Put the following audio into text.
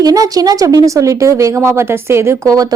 என்னாச்சு என்னாச்சு அப்படின்னு சொல்லிட்டு வேகமா பார்த்த சேது கோவத்தோட.